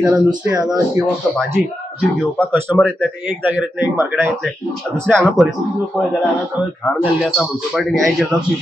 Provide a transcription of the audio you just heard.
जाल्यार नुस्तें हांगा किंवा भाजी जी घेवपाक कस्टमर येतले ते एक जाग्यार येतले, एक मार्केटान येतले. दुसरें हांगा परिस्थिती जर पळयत जाल्यार हांगा सगळें घाण जाल्ली आसा. मुन्सिपालिटीन हेजेर लक्ष.